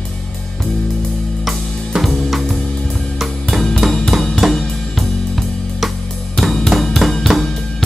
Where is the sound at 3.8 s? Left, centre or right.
Centre.